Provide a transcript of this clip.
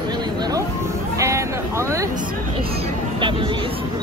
Really little, and all this is memories.